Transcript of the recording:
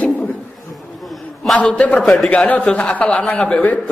Maksudnya perbandingannya aja asal lanang ambek wedok.